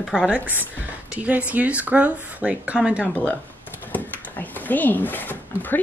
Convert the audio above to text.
Products. Do you guys use Grove? Like, comment down below. I'm pretty